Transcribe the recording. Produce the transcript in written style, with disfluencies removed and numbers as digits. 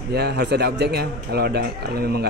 Dia harus ada objeknya. Kalau memang nggak